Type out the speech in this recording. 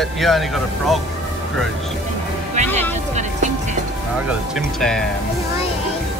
You only got a frog, Cruz. Grandad just got a Tim Tam. I got a Tim Tam.